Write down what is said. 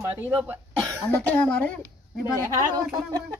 Marido, pues. ¿Anda te marido? ¿Y Me para qué dejaron.